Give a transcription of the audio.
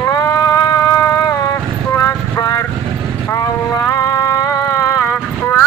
Allahu Akbar, Allahu.